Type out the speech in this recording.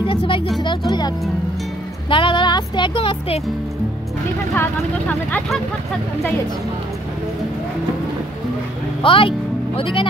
যাচ্ছে, বাইক যাচ্ছে, দাঁড়া চলে যাক। দাঁড়া দাঁড়া, আসতে, একদম আসতে। এখানে থাক, আমি তোর সামনে। আর থাক থাক থাক, আমি দাঁড়িয়ে আছি। ওই ওদিকে।